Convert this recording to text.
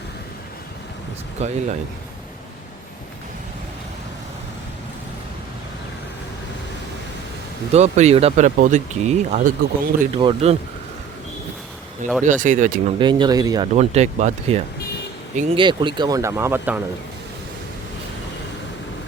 Skyline. இதோ பெரிய இடப்பரப்பை ஒதுக்கி அதுக்கு கொங்கிரீட் போட்டு நல்ல வடிவாக செய்து வச்சுக்கணும். Danger area, don't take bath here. இங்கே குளிக்க வேண்டாம், ஆபத்தானது.